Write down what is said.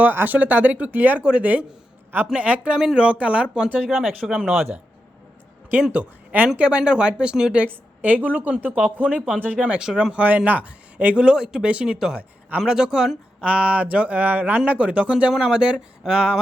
আসলে তাদের একটু ক্লিয়ার করে দেই, আপনি এক গ্রামীণ র কালার 50 গ্রাম 100 গ্রাম নেওয়া যায়, কিন্তু NK binder, white paste, নিউটেক্স এগুলো কিন্তু কখনোই 50 গ্রাম 100 গ্রাম হয় না, এগুলো একটু বেশি নিতে হয়। আমরা যখন রান্না করি তখন যেমন আমাদের।